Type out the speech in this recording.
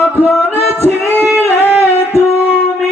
ছিলে তুমি।